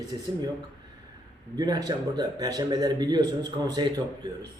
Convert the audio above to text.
Sesim yok. Dün akşam burada perşembeleri biliyorsunuz konsey topluyoruz.